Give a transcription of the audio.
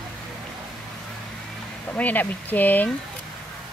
តោះមកយើងដាក់ប៊ីចេង។